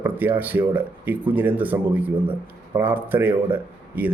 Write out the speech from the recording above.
പ്രത്യാശയോട് ഈ കുഞ്ഞിനെന്ത് സംഭവിക്കുമെന്ന് പ്രാർത്ഥനയോട് ഈ.